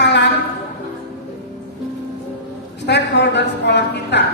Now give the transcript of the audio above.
Stakeholder sekolah kita.